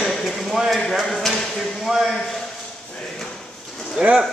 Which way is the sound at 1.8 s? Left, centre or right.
Centre.